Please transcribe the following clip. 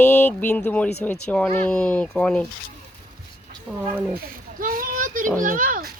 অনেক বিন্দু মরিচ হয়েছে, অনেক অনেক অনেক অনেক।